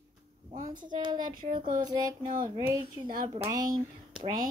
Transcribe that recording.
Once the electrical signals reach the brain.